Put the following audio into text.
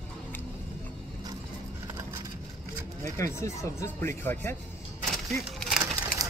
Avec un 6 sur 10 pour les croquettes. Puis,